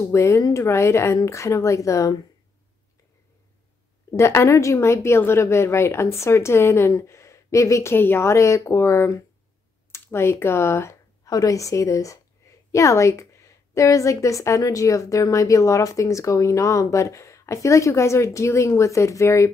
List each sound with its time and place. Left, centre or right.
0.0 s a woman's voice: left
4.1 s a woman's voice: left
11.2 s a woman's voice: left